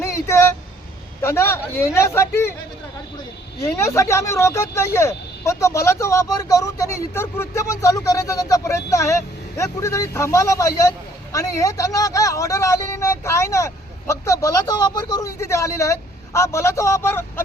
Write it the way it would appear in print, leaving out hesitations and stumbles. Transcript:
आणि इथे त्यांना येण्यासाठी आम्ही रोखत नाहीये, पण तो बलाचा वापर करून त्यांनी इतर कृत्य पण चालू करण्याचा त्यांचा प्रयत्न आहे. हे कुठेतरी थांबायला पाहिजे. आणि हे त्यांना काय ऑर्डर आलेली नाही, काय नाही, फक्त बलाचा वापर करून इथे ते आलेले आहेत. हा बलाचा वापर.